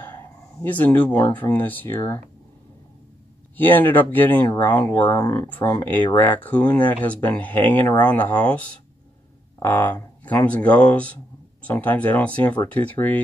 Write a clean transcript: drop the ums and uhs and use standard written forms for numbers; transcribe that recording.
He's a newborn from this year. He ended up getting roundworm from a raccoon that has been hanging around the house. He comes and goes. Sometimes I don't see him for 2, 3,